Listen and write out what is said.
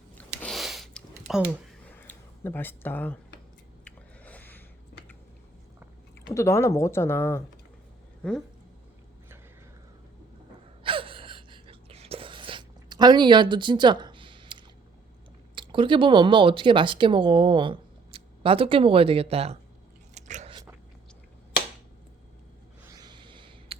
어우, 근데 맛있다. 근데 너 하나 먹었잖아. 응? 아니, 야, 너 진짜 그렇게 보면 엄마 어떻게 맛있게 먹어. 맛없게 먹어야 되겠다, 야.